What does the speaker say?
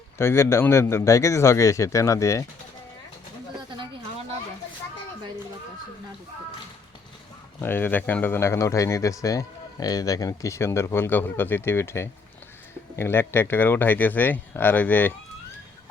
তো এই যে মানে ডাইকে দিছে আগে এসে তেনা দিয়ে। যাতে নাকি হাওয়া না যায়, বাইরের বাতাস না ঢুকতে পারে। এই যে দেখেন রোজন এখন উঠাই নিতেছে। এই দেখেন কি সুন্দর ফুলকা ফুলকা চিতি পিঠে, এগুলো একটা একটা করে উঠাইতেছে। আর ওই যে।